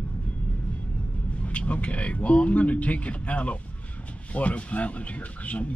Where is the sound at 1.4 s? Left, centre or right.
Left.